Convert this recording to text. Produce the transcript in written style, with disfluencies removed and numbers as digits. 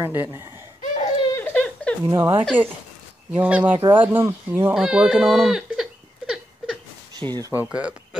Didn't it? You don't like it? You only like riding them? You don't like working on them? She just woke up.